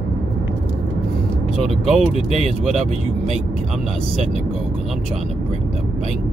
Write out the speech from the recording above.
So the goal today is whatever you make. I'm not setting a goal because I'm trying to break the bank.